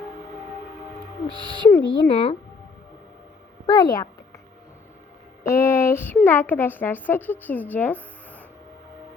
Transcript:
Şimdi yine böyle yaptık. Şimdi arkadaşlar saçı çizeceğiz.